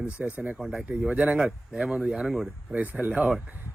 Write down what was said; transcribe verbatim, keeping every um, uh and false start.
മിനിസ്റ്റേഴ്സിനെ contact ചെയ്ത്. യുവജനങ്ങൾ വേഗം വന്ന് ധ്യാനം കൂട്. Praise the Lord.